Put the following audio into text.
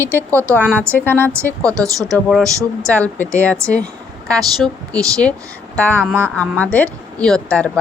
কত আনাচে কানাচে কত ছোট বড় সুখ জাল পেতে আছে, কার সুখ কিসে তা আমাদের ইয়ত্তার।